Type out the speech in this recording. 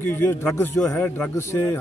ये ड्रग्स जो है, ड्रग्स से।